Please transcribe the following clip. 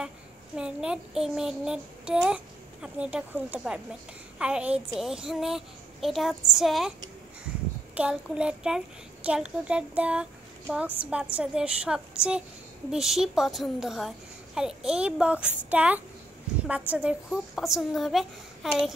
Magnet, এই ম্যাগনেটে আপনি এটা খুলতে পারবেন। আর এই যে এখানে এটা হচ্ছে ক্যালকুলেটর। ক্যালকুলেটর দেওয়া বক্স বাচ্চাদের সবচেয়ে বেশি পছন্দ হয়। আর এই বক্সটা বাচ্চাদের খুব পছন্দ হবে। আর।